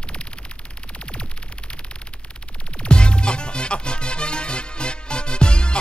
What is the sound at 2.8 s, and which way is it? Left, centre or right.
Music, left.